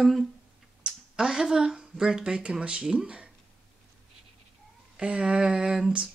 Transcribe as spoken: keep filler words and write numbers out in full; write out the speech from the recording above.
Um, I have a bread baking machine and